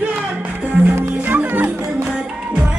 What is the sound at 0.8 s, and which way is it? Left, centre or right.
Music, right.